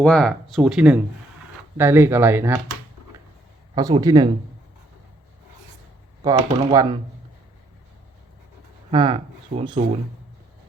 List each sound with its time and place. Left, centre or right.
0.0 s speech: centre
3.8 s speech: centre
6.2 s speech: centre
8.9 s speech: centre